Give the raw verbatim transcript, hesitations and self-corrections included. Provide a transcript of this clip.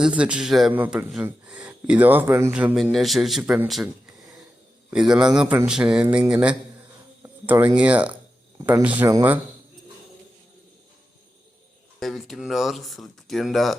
ശിശുക്ഷേമ പെൻഷൻ, വിധവ പെൻഷൻ, ഭിന്നശേഷി പെൻഷൻ, വികലാംഗ പെൻഷൻ എന്നിങ്ങനെ തുടങ്ങിയ പെൻഷനുകൾ ലഭിക്കേണ്ടവർ ശ്രദ്ധിക്കേണ്ട.